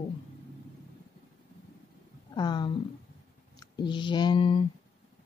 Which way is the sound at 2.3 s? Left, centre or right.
Centre.